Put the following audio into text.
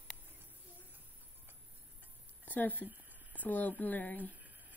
Sorry if it's a little blurry.